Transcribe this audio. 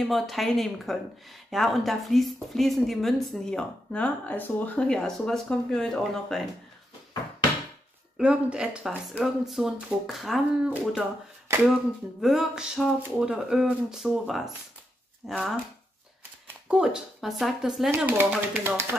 Teilnehmen können. Ja, und da fließen die Münzen hier. Ne? Also ja, sowas kommt mir heute auch noch rein. Irgendetwas, irgend so ein Programm oder irgendein Workshop oder irgend sowas. Ja. Gut, was sagt das Lenormand heute noch?